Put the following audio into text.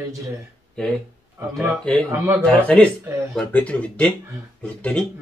Jire. Amma Sanis walbeetti nu fiddee nu fiddanii.